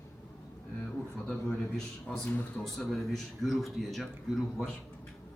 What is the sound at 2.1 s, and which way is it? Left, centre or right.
A man's voice, centre.